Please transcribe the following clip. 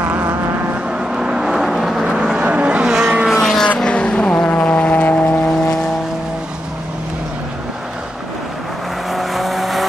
(no speech)